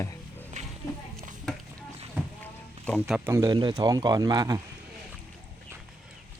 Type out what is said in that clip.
กองทัพต้องเดินด้วยท้องก่อนมา